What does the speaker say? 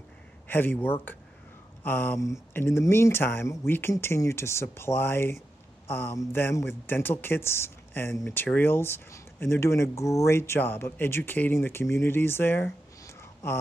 heavy work. And in the meantime, we continue to supply them with dental kits and materials, and they're doing a great job of educating the communities there.